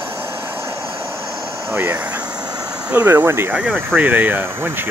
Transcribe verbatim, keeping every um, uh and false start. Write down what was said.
Oh yeah, a little bit windy. I gotta create a uh, windshield.